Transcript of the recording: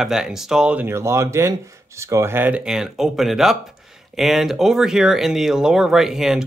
Have that installed and you're logged in, just go ahead and open it up. And over here in the lower right-hand